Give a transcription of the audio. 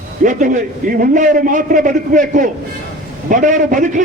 ಇವತ್ತು ಈ ಉಳ್ಳವರು ಮಾತ್ರ ಬದುಕಬೇಕು, ಬಡವರು ಬದುಕಲಿ.